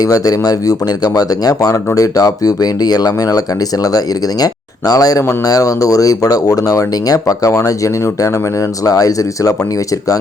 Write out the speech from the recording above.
தெளிவாக தெரியுமா வியூ பண்ணியிருக்கேன் பார்த்துங்க. பானட்டினுடைய top view paint எல்லாமே நல்ல கண்டிஷனில் தான் இருக்குதுங்க. 4000 மணி நேரம் வந்து ஒரு பட ஓடுன வண்டிங்க. பக்கவான ஜெனியூட்டான மெயின்டெனன்ஸில் ஆயில் சர்வீஸ் எல்லாம் பண்ணி வச்சிருக்காங்க.